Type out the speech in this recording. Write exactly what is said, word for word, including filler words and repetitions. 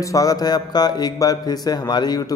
स्वागत है आपका एक बार फिर से हमारे यूट्यूब।